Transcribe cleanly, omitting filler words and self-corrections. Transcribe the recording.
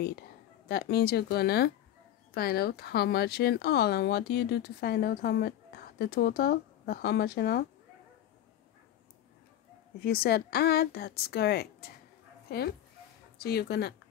That means you're gonna find out how much in all. And what do you do to find out how much the total, the how much in all? If you said add, that's correct. Okay, so you're gonna